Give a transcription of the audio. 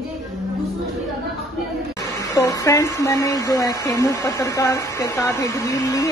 तो फ्रेंड्स, मैंने जो है खेमू पत्रकार के साथ एक रील ली।